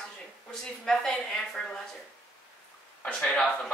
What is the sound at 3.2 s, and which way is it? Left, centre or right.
Speech, centre.